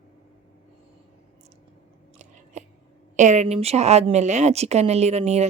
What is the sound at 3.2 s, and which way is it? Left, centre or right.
Speech, right.